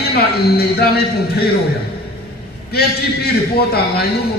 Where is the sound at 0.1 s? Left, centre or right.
Left.